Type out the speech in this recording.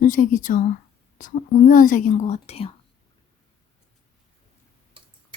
무슨 색이죠? 참 오묘한 색인 것 같아요.